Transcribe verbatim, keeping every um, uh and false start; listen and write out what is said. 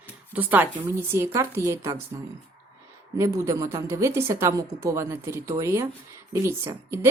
Достатньо мені цієї карти, я і так знаю. Не будемо там дивитися, там окупована територія. Дивіться, іде.